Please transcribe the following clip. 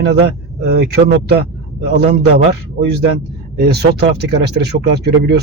Aynada kör nokta alanı da var. O yüzden sol taraftaki araçları çok rahat görebiliyorsunuz.